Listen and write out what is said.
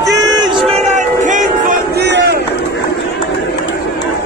Ich will ein Kind von dir!